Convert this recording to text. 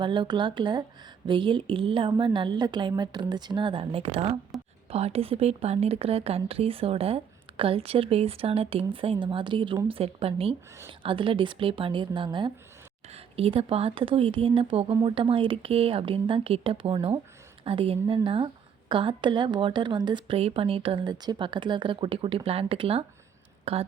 12 ஓ கிளாக்கில் வெயில் இல்லாமல் நல்ல கிளைமேட் இருந்துச்சுன்னா அது அன்னைக்கு தான். பார்ட்டிசிபேட் பண்ணியிருக்கிற கண்ட்ரீஸோட கல்ச்சர் பேஸ்டான திங்ஸை இந்த மாதிரி ரூம் செட் பண்ணி அதில் டிஸ்பிளே பண்ணியிருந்தாங்க. இதை பார்த்ததும் இது என்ன புகை மூட்டமாக இருக்கே அப்படின்னு தான் கிட்ட போனோம். அது என்னென்னா காற்றுல வாட்டர் வந்து ஸ்ப்ரே பண்ணிகிட்டு இருந்துச்சு. பக்கத்தில் இருக்கிற குட்டி குட்டி பிளான்ட்டுக்கெலாம். காற்று.